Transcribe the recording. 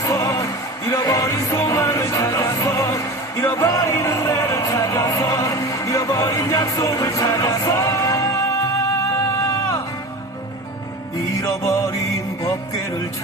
잃어버린 소망을 찾아서, 잃어버린 은혜를 찾아서, 잃어버린 약속을 찾아서, 잃어버린 법궤를.